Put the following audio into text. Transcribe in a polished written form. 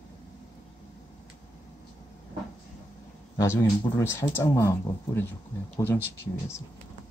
나중에 물을 살짝만 한번 뿌려줄 거예요. 고정시키기 위해서.